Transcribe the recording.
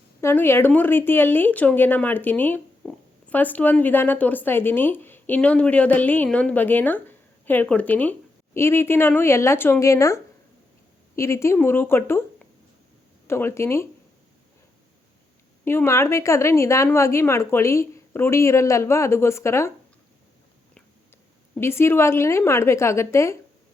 ನಾನು 2-3 ರೀತಿಯಲ್ಲಿ ಚೋಂಗೆನ ಮಾಡ್ತೀನಿ. ಫಸ್ಟ್ ಒಂದು ವಿಧಾನ ತೋರಿಸ್ತಾ ಇದ್ದೀನಿ, ಇನ್ನೊಂದು ವಿಡಿಯೋದಲ್ಲಿ ಇನ್ನೊಂದು ಬಗೆನ ಹೇಳ್ಕೊಡ್ತೀನಿ. ಈ ರೀತಿ ನಾನು ಎಲ್ಲ ಚೋಂಗೆನ ಈ ರೀತಿ ಮುರು ಕೊಟ್ಟು ತೊಗೊಳ್ತೀನಿ. ನೀವು ಮಾಡಬೇಕಾದ್ರೆ ನಿಧಾನವಾಗಿ ಮಾಡ್ಕೊಳ್ಳಿ, ರೂಢಿ ಇರಲ್ಲಲ್ವ, ಅದಕ್ಕೋಸ್ಕರ ಬಿಸಿ ಇರುವಾಗಲೇ ಮಾಡಬೇಕಾಗತ್ತೆ.